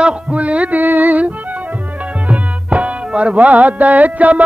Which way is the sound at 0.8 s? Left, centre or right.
Right.